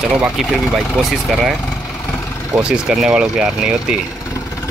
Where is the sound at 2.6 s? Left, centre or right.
Centre.